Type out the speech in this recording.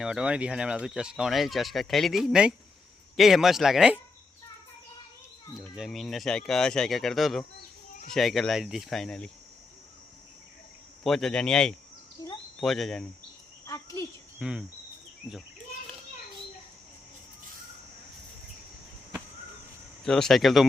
ઓટોમાં વિહાને હમણાં તો ચસ્કા બનાવી, ચસ્કા ખાઈ લીધી નહીં કે મસ્ત લાગે નહીં. જો જમીનને સાયકલ સાયકલ કરતો હતો, સાયકલ લાવી દીધી ફાઇનલી. 5000ની આવી, 5000ની. આટલી જ. જો, ચલો સાયકલ તો.